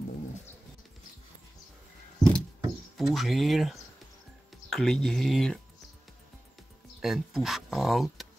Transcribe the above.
Push here, click here and push out.